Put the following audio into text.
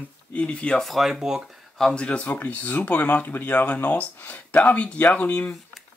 Ähnlich wie ja Freiburg haben sie das wirklich super gemacht über die Jahre hinaus. David Jarolim.